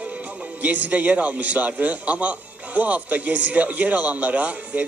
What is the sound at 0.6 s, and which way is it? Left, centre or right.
A man's voice, right.